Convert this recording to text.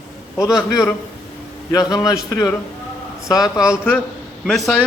Odaklıyorum. Yakınlaştırıyorum. Saat 6. Mesai.